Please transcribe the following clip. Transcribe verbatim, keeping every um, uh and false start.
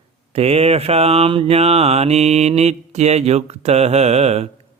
तेषां ज्ञानी नित्ययुक्तः।